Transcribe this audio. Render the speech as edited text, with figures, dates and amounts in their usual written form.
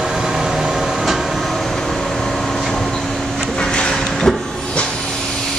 (no speech)